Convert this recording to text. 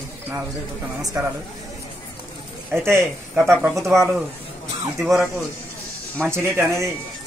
నా హృదయపూర్వక నమస్కారాలు. అయితే గత ప్రభుత్వాలు ఇదివరకు మంచినీటి అనేది